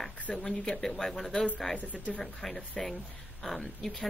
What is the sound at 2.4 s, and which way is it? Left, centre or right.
Speech, centre.